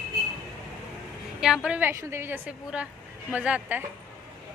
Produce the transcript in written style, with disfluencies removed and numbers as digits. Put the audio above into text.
यहाँ पर वैष्णो देवी जैसे पूरा मज़ा आता है।